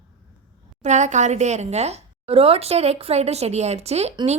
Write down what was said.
இப்போ நல்லா கலரிட்டே இருங்க. Road side egg fried rice ready ஆயிடுச்சு. நீங்கள்.